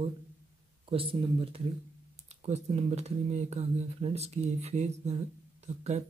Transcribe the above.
Question number 3। Question number 3 में एक आ गया फ्रेंड्स कि a phase the cap।